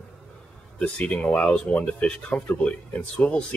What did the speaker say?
The seating allows one to fish comfortably, and swivel seats.